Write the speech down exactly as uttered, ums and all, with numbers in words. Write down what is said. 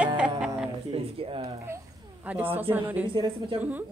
Ah, Explain sikit ah. Ah, Ada sos anu dia. okay, Jadi saya rasa macam.